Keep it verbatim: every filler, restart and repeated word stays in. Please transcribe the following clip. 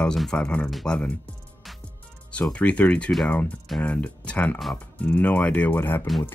thousand five hundred eleven. So three thirty-two down and ten up. No idea what happened with